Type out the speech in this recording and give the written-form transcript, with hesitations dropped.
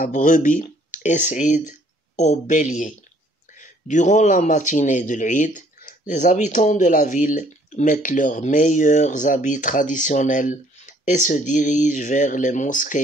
Brebis et Saïd au bélier. Durant la matinée de l'Eid, les habitants de la ville mettent leurs meilleurs habits traditionnels et se dirigent vers les mosquées.